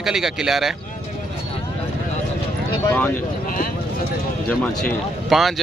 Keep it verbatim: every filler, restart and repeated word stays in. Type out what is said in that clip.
कली का किलार है? पाँच जमा छः। पाँच।